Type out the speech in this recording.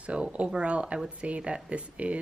So overall, I would say that this is